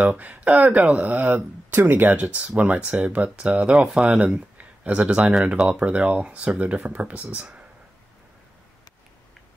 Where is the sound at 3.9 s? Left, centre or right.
Centre.